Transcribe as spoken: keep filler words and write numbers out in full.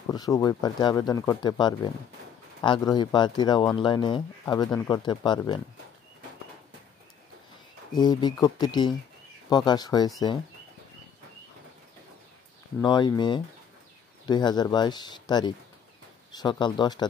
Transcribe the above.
পুরুষ উভয় প্রার্থী আবেদন করতে পারবেন। আগ্রহী প্রার্থীরা অনলাইনে আবেদন করতে পারবেন। এই বিজ্ঞপ্তিটি প্রকাশ হয়েছে নয় মে দুই হাজার বাইশ তারিখ সকাল দশটা।